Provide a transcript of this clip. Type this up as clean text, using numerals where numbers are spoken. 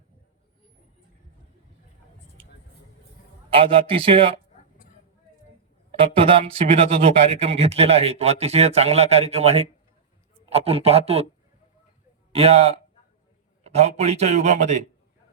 आज अतिशय रक्तदान शिबिराचा जो कार्यक्रम घेतलेला आहे तो अतिशय चांगला कार्यक्रम आहे. आपण पाहतो या धावपळीच्या युगामध्ये.